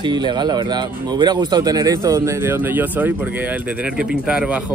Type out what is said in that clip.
Ilegal, la verdad. Me hubiera gustado tener esto de donde yo soy, porque el de tener que pintar bajo